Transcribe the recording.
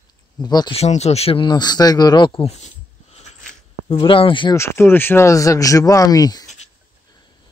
2018 roku. Wybrałem się już któryś raz za grzybami.